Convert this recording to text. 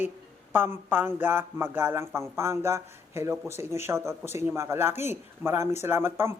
Pampanga, Magalang, Pampanga. Hello po sa inyo, shout out po sa inyo mga kalaki. Maraming salamat, Pampanga.